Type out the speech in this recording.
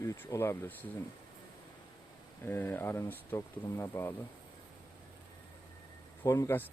3 olabilir. Sizin arının stok durumuna bağlı. Formik asit.